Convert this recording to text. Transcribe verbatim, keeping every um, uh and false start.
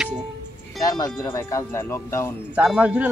চার মাস ধরে ভাই কাজ নাই, লকডাউন। চার মাস ধরে।